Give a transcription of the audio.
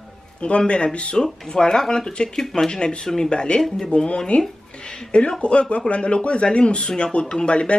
Ngombe na biso. Voilà, wana totie cube Maggi na biso mibale nde bomoni. Eloko oyo ekoya kolanda, loko ezali mosuni ya kotumba.